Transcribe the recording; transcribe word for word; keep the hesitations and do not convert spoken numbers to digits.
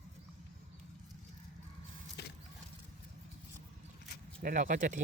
แล้วเราก็จะทิ้ง